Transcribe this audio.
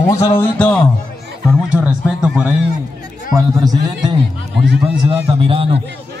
Un saludito con mucho respeto por ahí para el presidente municipal de Ciudad Altamirano.